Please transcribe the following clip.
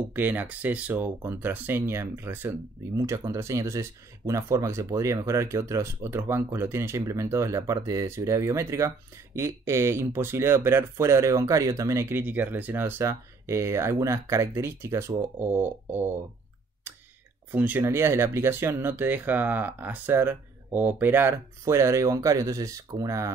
Token, acceso, contraseña y muchas contraseñas. Entonces, una forma que se podría mejorar, que otros bancos lo tienen ya implementado, es la parte de seguridad biométrica. Y imposibilidad de operar fuera de horario bancario. También hay críticas relacionadas a algunas características o funcionalidades de la aplicación. No te deja hacer o operar fuera de horario bancario. Entonces, como una